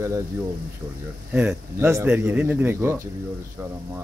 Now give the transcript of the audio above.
Belediye olmuş oluyor. Evet. Ne Nasıl dergili? Ne demek o? Getiriyoruz falan.